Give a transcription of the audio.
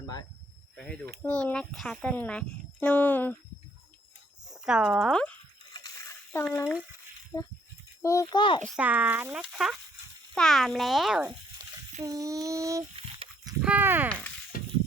ไม้ไปให้ดู นี่นะคะต้นไม้หนึ่ง สอง ตรงนั้น นี่ก็สามนะคะ สามแล้ว สี่ ห้า